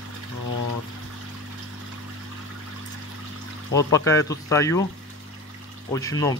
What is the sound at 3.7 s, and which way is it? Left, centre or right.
Speech, centre.